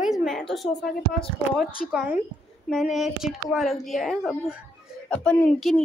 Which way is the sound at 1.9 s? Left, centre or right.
Centre.